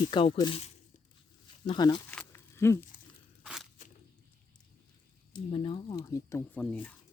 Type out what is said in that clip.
ที่เก่าเพิ่น เนาะค่ะเนาะ นี่มันเนาะเห็ดตรงฝนนี่นะ